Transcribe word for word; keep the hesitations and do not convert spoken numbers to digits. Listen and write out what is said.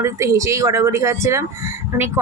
তো হেসেই গড়াগড়ি খাচ্ছিলাম। মানে।